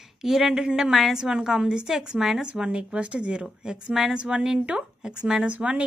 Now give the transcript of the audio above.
ఈ రెండు నుండి -1 common తీస్తే x minus 1 equals to 0. X minus 1 into x minus 1.